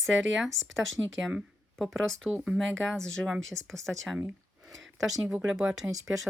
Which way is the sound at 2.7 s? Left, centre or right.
Centre.